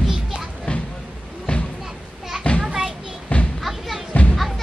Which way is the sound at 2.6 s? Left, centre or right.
Centre.